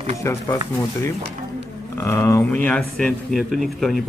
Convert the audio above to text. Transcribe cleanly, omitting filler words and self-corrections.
Сейчас посмотрим. У меня ассистентов нету, никто не.